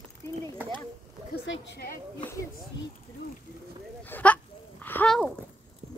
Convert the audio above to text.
Think they left. 'Cause I checked. You can see through. How?